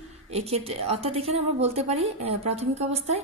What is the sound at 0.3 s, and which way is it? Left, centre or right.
A woman's voice, centre.